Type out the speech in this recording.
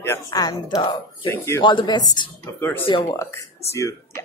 And Thank you. All the best. Of course. For your work. See you. Yeah.